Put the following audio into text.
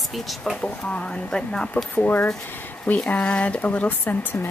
Speech bubble on, but not before we add a little sentiment.